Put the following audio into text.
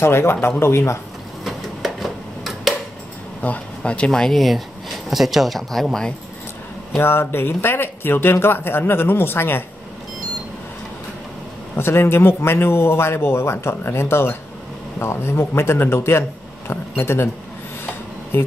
Sau đấy các bạn đóng đầu in vào. Rồi, và trên máy thì nó sẽ chờ trạng thái của máy. Thì để in test ấy, thì đầu tiên các bạn sẽ ấn vào cái nút màu xanh này. Nó sẽ lên cái mục menu available, các bạn chọn enter này. Đó, cái mục maintenance đầu tiên, chọn maintenance. Thì